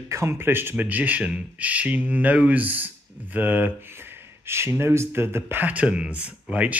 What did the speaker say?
Accomplished magician, she knows the patterns, right?